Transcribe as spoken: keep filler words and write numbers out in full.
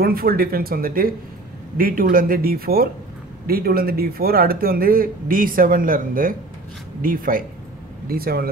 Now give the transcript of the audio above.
குரூன்ஃபீல்ட் defence வந்துட்டு D டூலேருந்து D four, D டூலேருந்து டி ஃபோர், அடுத்து வந்து டி செவன்லேருந்து D five, D செவன்லேருந்து.